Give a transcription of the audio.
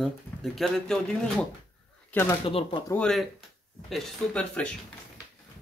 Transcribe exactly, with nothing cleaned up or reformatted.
De chiar de te odihnești, mă. Chiar dacă doar patru ore, ești super fresh.